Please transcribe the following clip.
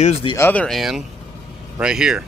Use the other end right here.